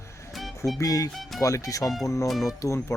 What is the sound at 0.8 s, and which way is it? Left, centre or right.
Speech, left.